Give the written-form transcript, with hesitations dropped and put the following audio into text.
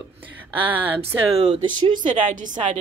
So the shoes that I decided